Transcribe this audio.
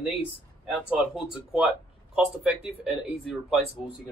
And these outside hoods are quite cost effective and easily replaceable, so you can